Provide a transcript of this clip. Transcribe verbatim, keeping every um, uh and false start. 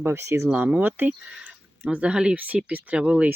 Всі зламувати. Взагалі всі пістряволисті.